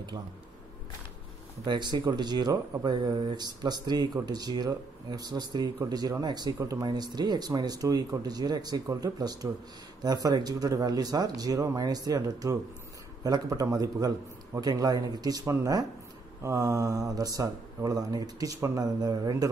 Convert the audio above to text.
பண்ணிக்கலாம். இப்போ x equal to 0, அப்போ x plus 3 equal to 0, x plus 3 equal to 0னா x equal to minus 3, x minus 2 equal to 0, x equal to plus 2. Therefore executed values are 0, minus 3 and 2. விளக்கப்பட்ட மதிப்புகள். ஓகேங்களா? எனக்கு teach பண்ண that's all, இவ்வளோதான். எனக்கு teach பண்ண இந்த ரெண்டு.